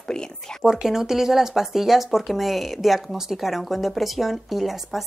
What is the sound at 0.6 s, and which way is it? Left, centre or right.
Speech, centre.